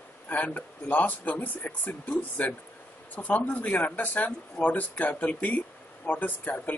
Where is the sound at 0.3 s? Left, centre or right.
Left.